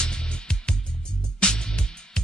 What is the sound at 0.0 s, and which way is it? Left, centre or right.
Music, left.